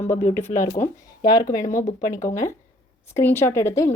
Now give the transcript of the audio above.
ரொம்ப பியூட்டிஃபுல்லாக இருக்கும். யாருக்கு வேணுமோ புக் பண்ணிக்கோங்க. ஸ்க்ரீன்ஷாட் எடுத்து.